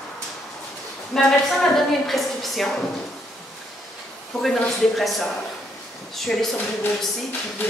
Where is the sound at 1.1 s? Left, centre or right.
Centre.